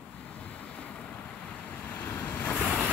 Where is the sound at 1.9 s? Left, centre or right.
Left.